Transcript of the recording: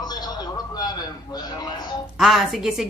Ah, sige, sige.